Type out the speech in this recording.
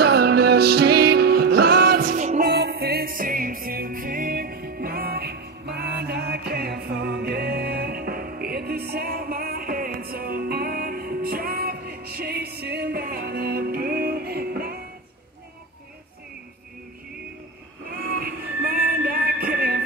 Under street lights, nothing seems to clear my mind. I can't forget. Get this out my head, so I drive chasing by the blue lights. Nothing seems to heal my mind. I can't.